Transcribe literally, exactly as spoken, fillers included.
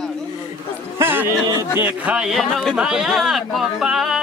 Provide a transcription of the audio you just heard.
देखाएनौ मायाको।